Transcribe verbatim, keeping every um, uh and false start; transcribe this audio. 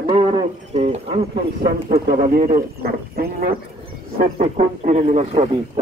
Amore che anche il Santo Cavaliere Martino seppe compiere nella sua vita.